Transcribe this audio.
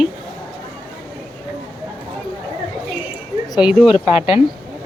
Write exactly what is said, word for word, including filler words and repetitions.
So இது ஒரு pattern.